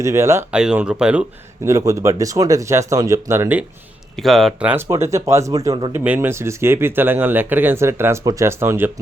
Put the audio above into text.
5,500 రూపాయలు. ఇందులో కొద్దిగా డిస్కౌంట్ అయితే చేస్తామని చెప్తున్నారండి. ఇక ట్రాన్స్పోర్ట్ అయితే పాసిబిలిటీ ఉన్నటువంటి మెయిన్ మెయిన్ సిటీస్కి, ఏపీ, తెలంగాణలో ఎక్కడికైనా సరే ట్రాన్స్పోర్ట్ చేస్తామని చెప్తున్నారు.